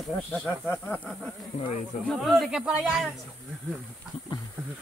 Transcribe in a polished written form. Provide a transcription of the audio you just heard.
Yo pensé que para allá.